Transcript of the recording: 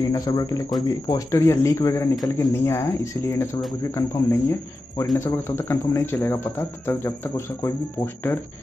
India server के लिए कोई भी पोस्टर या लीक वगैरह निकल के नहीं आया, इसीलिए इंडिया सर्वर कुछ भी कंफर्म नहीं है। और इंडिया सर्वर का तब तक कंफर्म नहीं चलेगा पता तब तक जब तक उसका कोई भी पोस्टर।